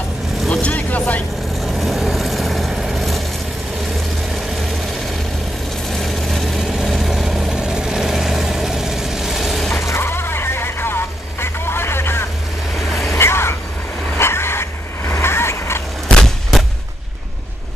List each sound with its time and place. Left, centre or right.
0.5 s vehicle: left
1.5 s vehicle: centre
4.6 s vehicle: centre
9.8 s vehicle: left
12.7 s vehicle: centre
13.2 s vehicle: left
16.2 s a sound: centre